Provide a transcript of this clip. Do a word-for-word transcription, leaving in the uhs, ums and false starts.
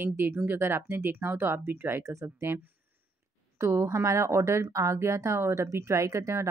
Link दे दूँगी, अगर आपने देखना हो तो आप भी ट्राई कर सकते हैं। तो हमारा ऑर्डर आ गया था और अभी ट्राई करते हैं। और।